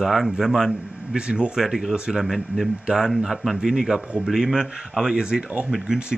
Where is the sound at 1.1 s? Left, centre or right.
Right.